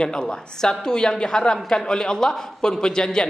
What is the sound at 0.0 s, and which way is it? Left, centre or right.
A man's voice, centre.